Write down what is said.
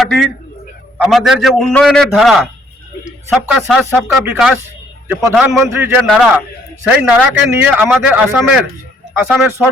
পার্টির আমাদের যে উন্নয়নের ধারা, সবকা সাথ সবকা বিকাশ, যে প্রধানমন্ত্রীর যে নারা, সেই নারাকে নিয়ে আমাদের আসামের।